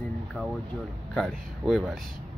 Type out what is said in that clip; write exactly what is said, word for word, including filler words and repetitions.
Kawojolo. Kale, weebale.